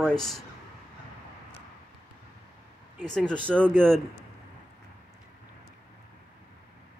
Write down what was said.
Rice. These things are so good.